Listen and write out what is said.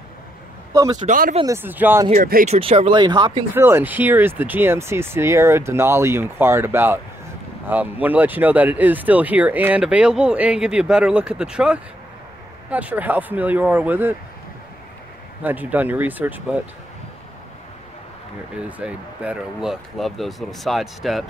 Hello, Mr. Donovan. This is John here at Patriot Chevrolet in Hopkinsville, and here is the GMC Sierra Denali you inquired about. Want to let you know that it is still here and available and give you a better look at the truck. Not sure how familiar you are with it. Glad you've done your research, but here is a better look. Love those little side steps.